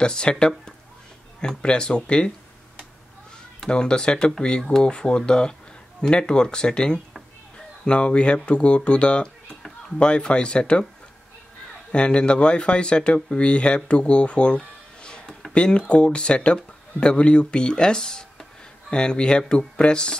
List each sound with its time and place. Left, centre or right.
0.0 s speech: centre
3.6 s speech: centre
11.9 s speech: left